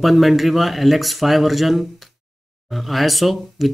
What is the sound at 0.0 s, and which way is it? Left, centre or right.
Speech, centre.